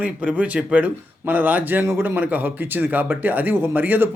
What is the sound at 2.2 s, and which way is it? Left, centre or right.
Speech, right.